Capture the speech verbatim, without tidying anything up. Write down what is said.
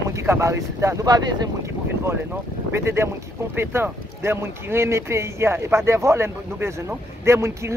Moun ki ka ba rezilta. Nou pa bezwen moun ki pou vin vòlè, non. Mete des moun ki konpetan, des moun ki renmen peyi a. E pa des vòlè nou bezwen, non. Des moun ki.